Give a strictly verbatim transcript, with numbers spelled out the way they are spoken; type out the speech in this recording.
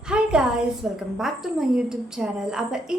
Hi guys, welcome back to my YouTube channel. അപ്പോൾ.